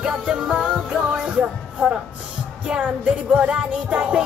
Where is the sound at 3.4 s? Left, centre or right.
Right.